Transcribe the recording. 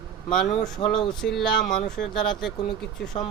মানুষ হলো উসিল্লা, মানুষের দ্বারাতে কোনো কিছু সম্ভব।